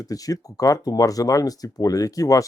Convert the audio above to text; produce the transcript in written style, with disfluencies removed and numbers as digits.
Чітку карту маржинальності поля, які ваші